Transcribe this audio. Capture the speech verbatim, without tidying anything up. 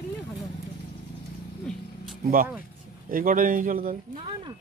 বাহ, এই কটা নিয়ে চলো তাহলে। না না।